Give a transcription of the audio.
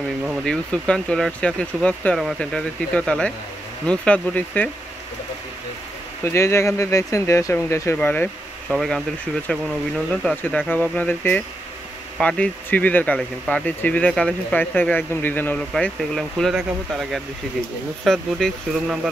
আমি মোহাম্মদ ইউসুফ খান চলে আসছি আজকে সুভাষ আমার সেন্টারের তৃতীয় তলায় নুসরাত বুটিক্সে। তো যে যেখান থেকে দেখছেন দেশ এবং দেশের বাইরে সবাইকে আন্তরিক শুভেচ্ছা এবং অভিনন্দন। তো আজকে দেখাবো আপনাদেরকে পার্টি থ্রি পিসের কালেকশন। পার্টি থ্রি পিসের কালেকশন প্রাইস থাকবে একদম রিজনেবল প্রাইস। এগুলো আমি খুলে দেখাবো, তার আগে অ্যাড্রেস দিয়ে দিই। Nusrat boutiques, showroom number.